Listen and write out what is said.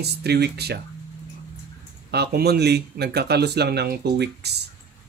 3 weeks siya. Commonly, nagkakalos lang ng 2 weeks.